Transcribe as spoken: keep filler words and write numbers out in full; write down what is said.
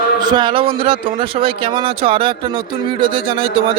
So hello বন্ধুরা, তোমরা সবাই কেমন আছো? আরও একটা নতুন ভিডিওতে জানাই তোমাদের।